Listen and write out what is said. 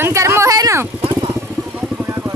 Eu não quero morrer, não.